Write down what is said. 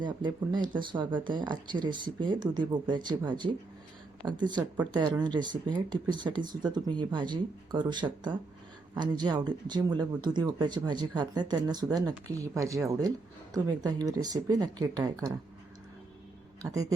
आपले पुन्हा एकदा स्वागत आहे. आजची रेसिपी आहे दुधी भोपळ्याची भाजी. अगदी चटपट तयार होणारी रेसिपी आहे. टिफिनसाठी सुद्धा तुम्ही ही भाजी करू शकता आणि जी मुलं दुधी भोपळ्याची भाजी खात नाहीत त्यांनासुद्धा नक्की ही भाजी आवडेल. तुम्ही एकदा ही रेसिपी नक्की ट्राय करा. आता इथे.